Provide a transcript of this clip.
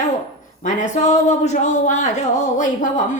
മനസോ വപുഷോ വാചോ വൈഭവം.